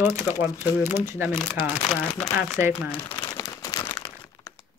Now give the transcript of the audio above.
Daughter got one, so we were munching them in the car, so I've saved mine.